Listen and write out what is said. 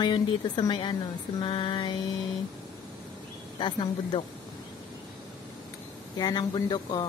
Ngayon dito sa may ano, sa may taas ng bundok. Yan ang bundok, oh.